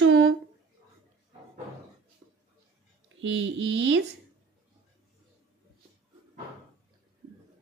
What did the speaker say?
શું? He is.